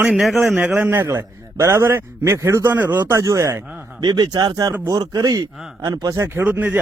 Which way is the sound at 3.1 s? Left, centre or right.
Right.